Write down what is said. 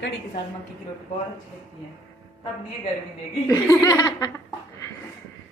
कढ़ी के साथ मक्की की रोटी बहुत अच्छी लगती है, तब नहीं ये गर्मी देगी।